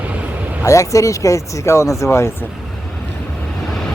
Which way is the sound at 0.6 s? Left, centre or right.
Left.